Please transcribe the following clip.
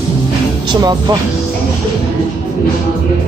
Csomagba.